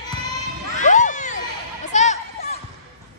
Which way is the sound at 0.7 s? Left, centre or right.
Left.